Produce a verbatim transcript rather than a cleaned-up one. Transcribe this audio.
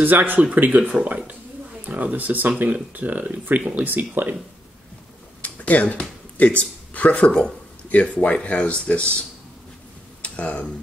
Is actually pretty good for white. Uh, this is something that uh, you frequently see played. And it's preferable if white has this um,